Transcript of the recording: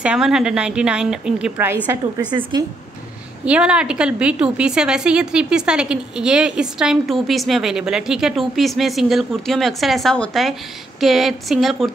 799 इनकी प्राइस है 2 पीसेस की। ये वाला आर्टिकल भी 2 पीस है, वैसे ये 3 पीस था लेकिन ये इस टाइम 2 पीस में अवेलेबल है, ठीक है। 2 पीस में सिंगल कुर्तियों में अक्सर ऐसा होता है कि सिंगल कुर्ती।